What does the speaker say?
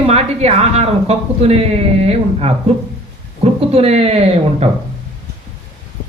మాటికి ఆహారం కక్కుతూనే క్రుక్కుతూనే ఉంటావు.